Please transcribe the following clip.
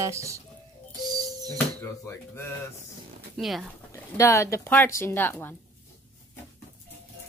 I think it goes like this. Yeah, the parts in that one.